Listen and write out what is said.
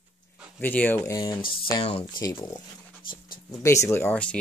Video and sound cable. So basically RCA.